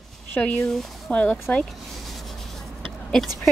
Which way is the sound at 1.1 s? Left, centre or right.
Left.